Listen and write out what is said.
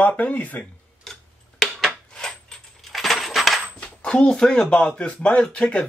Drop anything. Cool thing about this, might take a